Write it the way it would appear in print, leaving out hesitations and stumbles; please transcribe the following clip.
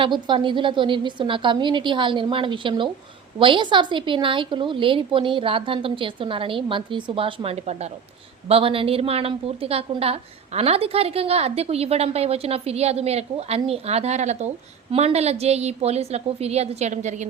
ప్రభుత్వ నిధులతో నిర్మిస్తున్న కమ్యూనిటీ హాల్ నిర్మాణ విషయంలో వైఎస్ఆర్సీపీ నాయకులు లేనిపోని రాద్ధాంతం చేస్తున్నారని మంత్రి సుభాష్ మండిపడ్డారు. భవన నిర్మాణం పూర్తి కాకుండా అనాధికారికంగా అద్దెకు ఇవ్వడంపై వచ్చిన ఫిర్యాదు మేరకు అన్ని ఆధారాలతో మండల జేఈ పోలీసులకు ఫిర్యాదు చేయడం జరిగింది.